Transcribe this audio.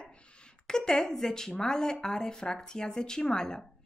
Câte zecimale are fracția zecimală?